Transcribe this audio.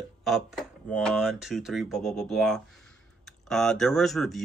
Up 1, 2, 3, blah, blah, blah, blah. There was reviews.